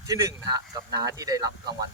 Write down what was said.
ที่หนึ่งนะฮะกับน้าที่ได้รับรางวัล